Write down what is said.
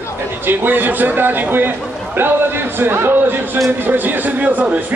Dziękuję dziewczęta, dziękuję. Brawo dla dziewczyn, brawo dla dziewczyn. I słuchajcie, jeszcze dwie osoby.